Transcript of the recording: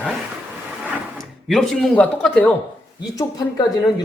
유럽식 문과 똑같아요. 이쪽 판까지는.